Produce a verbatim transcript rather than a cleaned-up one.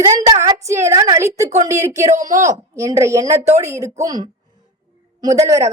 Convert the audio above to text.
சிறந்த ஆட்சியை தான் அளித்துக் கொண்டிருக்கிறோமோ என்ற எண்ணத்தோடு இருக்கும் முதல்வர்.